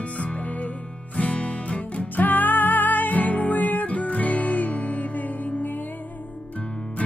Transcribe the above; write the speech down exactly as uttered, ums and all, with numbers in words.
Space. Over time we're breathing in.